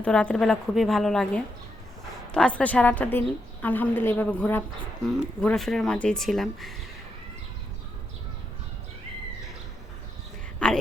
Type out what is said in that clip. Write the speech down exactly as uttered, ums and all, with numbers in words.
তো রাতের বেলা খুবই ভালো লাগে। তো আজকে সারাটা দিন আলহামদুলিল্লাহ এভাবে ঘোরা ঘোরাফেরার মাঝেই ছিলাম। আর।